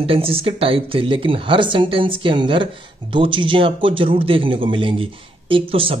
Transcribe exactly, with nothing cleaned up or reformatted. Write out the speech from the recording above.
Sentences के type थे, लेकिन हर सेंटेंस के अंदर दो चीजें आपको जरूर देखने को मिलेंगी। एक तो सब।